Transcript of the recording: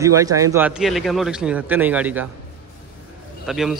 गाड़ी चलानी तो आती है लेकिन हम लोग रिस्क नहीं ले सकते नई गाड़ी का, तभी हम।